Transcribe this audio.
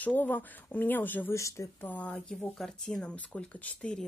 У меня уже вышиты по его картинам сколько? 4.